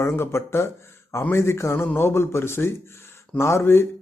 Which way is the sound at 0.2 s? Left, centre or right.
Left.